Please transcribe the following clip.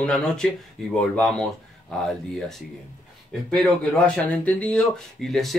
Una noche y volvamos al día siguiente. Espero que lo hayan entendido y les